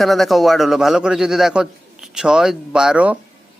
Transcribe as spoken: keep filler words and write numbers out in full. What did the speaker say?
দেখো ওয়ার্ড হলো, ভালো করে যদি দেখো, ছয় বারো।